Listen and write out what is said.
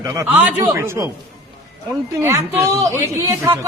আজও এত এগিয়ে থাকা।